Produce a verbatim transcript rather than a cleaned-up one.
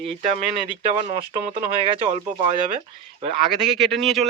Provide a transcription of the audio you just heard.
এইটা মেন, এদিকটা আবার নষ্ট মতন হয়ে গেছে, অল্প পাওয়া যাবে। এবার আগে থেকে কেটে নিয়ে চলে।